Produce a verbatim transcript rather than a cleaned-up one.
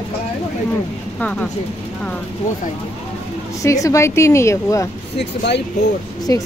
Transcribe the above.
खड़ा है ना? हम्म, हाँ हाँ हाँ वो साइज है। सिक्स बाई तीन ये हुआ। Six by four. Six.